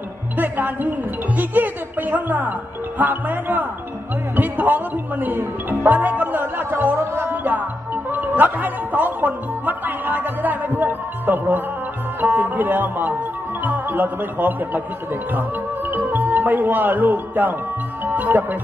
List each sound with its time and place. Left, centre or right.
0.4 s speech: right
7.0 s music: right
7.4 s speech: right
13.6 s music: right
15.3 s speech: right